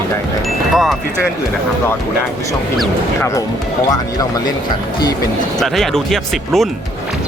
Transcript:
ได้เลยก็ฟีเจอร์อื่นๆนะครับ รอดูได้ที่ช่องพี่นิว ครับผม เพราะว่าอันนี้เรามาเล่นกันที่เป็น แต่ถ้าอยากดูเทียบ 10 รุ่น